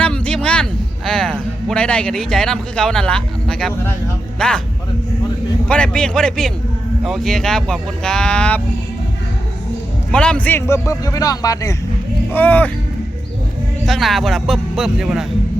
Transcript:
นำทีมงาน ผู้ใดได้ก็ดีใจนำคือเก่านั่นละนะครับ นะ พอได้ปิ้ง พอได้ปิ้ง โอเคครับ ขอบคุณครับ หมอลำซิ่งบึ้มบึ้มอยู่พี่น้องบัดนี่ โอ้ย ข้างหน้าบ่ล่ะ บึ้มบึ้มอยู่บ่น่ะ